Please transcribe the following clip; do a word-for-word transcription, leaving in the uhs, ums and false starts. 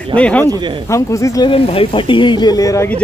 नहीं, हम हम खुशी से ले रहे हैं भाई, फटी हुई ले ले रहा कि।